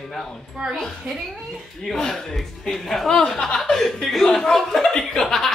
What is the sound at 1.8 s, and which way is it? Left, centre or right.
A woman's voice, centre.